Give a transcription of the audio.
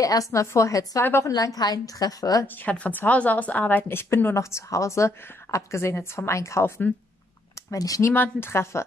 Erstmal vorher 2 Wochen lang keinen treffe. Ich kann von zu Hause aus arbeiten. Ich bin nur noch zu Hause, abgesehen jetzt vom Einkaufen. Wenn ich niemanden treffe,